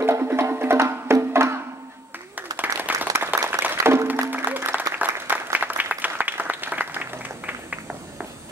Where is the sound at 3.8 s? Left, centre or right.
Right.